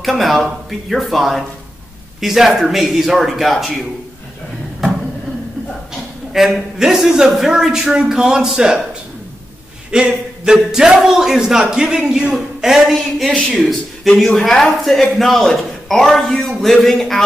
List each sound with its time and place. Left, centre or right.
0.2 s a man's voice: centre
6.3 s a man's voice: centre
9.8 s a man's voice: centre